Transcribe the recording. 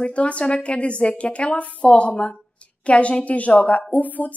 Então a senhora quer dizer que aquela forma que a gente joga o